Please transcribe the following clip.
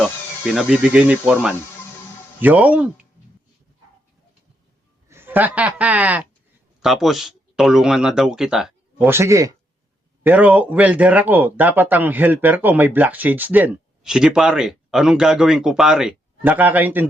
Pinabibigay ni Foreman. Yung? Tapos, tulungan na daw kita. O sige. Pero welder ako, dapat ang helper ko may black shades din. Sige pare, anong gagawin ko pare? Nakakaintindi.